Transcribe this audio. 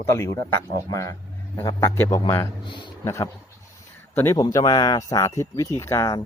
ตะหลิวนะตักออกมานะครับ ตักเก็บออกมานะครับ ตอนนี้ผมจะมาสาธิตวิธีการ